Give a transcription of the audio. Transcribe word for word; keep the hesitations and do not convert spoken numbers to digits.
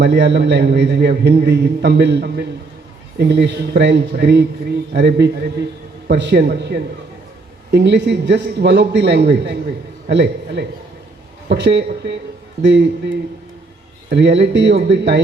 Malayalam language, we have Hindi, Tamil, English, French, Greek, Arabic, Persian. English is just one of the language, അല്ലേ? പക്ഷേ the reality of the time.